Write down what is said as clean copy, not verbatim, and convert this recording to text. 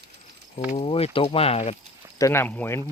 โอ้ย ตกมาก็แต่น้ำห้วย